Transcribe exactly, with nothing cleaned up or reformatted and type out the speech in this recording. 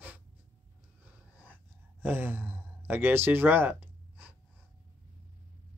I guess he's right.